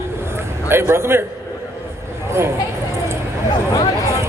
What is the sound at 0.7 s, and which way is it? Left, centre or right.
Speech, right.